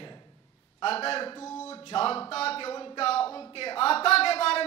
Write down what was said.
अगर तू जानता कि उनका उनके आका के बारे।